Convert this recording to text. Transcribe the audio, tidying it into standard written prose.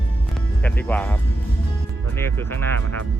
กันดีกว่าครับ แล้วนี่ก็คือข้างหน้ามันครับ